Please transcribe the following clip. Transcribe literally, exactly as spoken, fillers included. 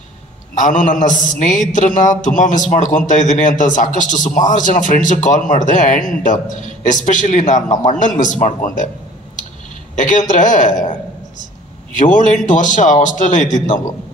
ನಾನು ನನ್ನ ಸ್ನೇಹಿತರನ್ನ ತುಂಬ ಮಿಸ್ ಮಾಡ್ಕೊತಾ ಇದ್ದೀನಿ ಅಂತ ಸಾಕಷ್ಟು ಸುಮಾರು ಜನ ಫ್ರೆಂಡ್ಸಿಗೆ ಕಾಲ್ ಮಾಡಿದೆ. ಆ್ಯಂಡ್ ಎಸ್ಪೆಷಲಿ ನಾನು ನಮ್ಮ ಅಣ್ಣನ ಮಿಸ್ ಮಾಡಿಕೊಂಡೆ. ಯಾಕೆಂದರೆ ಏಳೆಂಟು ವರ್ಷ ಹಾಸ್ಟೆಲಲ್ಲೇ ಇದ್ದಿದ್ದು ನಾವು.